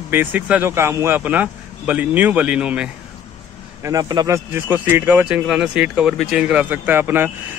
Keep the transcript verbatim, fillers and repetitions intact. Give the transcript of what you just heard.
Basic सा जो काम हुआ है अपना बली न्यू बलेनो में है ना, अपना अपना जिसको seat cover change कराना, सीट कवर भी चेंज करा सकता है अपना।